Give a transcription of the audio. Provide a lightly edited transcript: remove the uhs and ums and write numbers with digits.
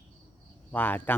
ว่าตั้ง